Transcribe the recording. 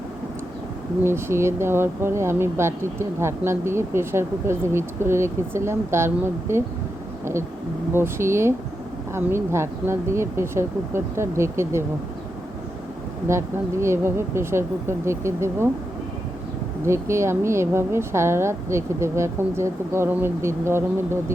মিশিয়ে দেওয়ার পরে আমি বাটিতে ঢাকনা দিয়ে প্রেশার কুকার যে হিট করে রেখেছিলাম তার মধ্যে বসিয়ে আমি ঢাকনা দিয়ে প্রেশার কুকারটা ঢেকে দেব। ঢাকনা দিয়ে এভাবে প্রেশার কুকার ঢেকে দেব। ঢেকে আমি এভাবে সারা রাত রেখে দেবো। এখন যেহেতু গরমের দিন, গরমে দধি।